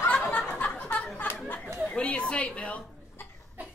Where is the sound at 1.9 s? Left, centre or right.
Centre.